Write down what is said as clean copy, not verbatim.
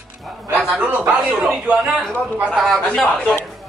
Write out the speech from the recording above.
Bentar dulu, Palsu itu dijualnya pas tanggal genep. Palsu.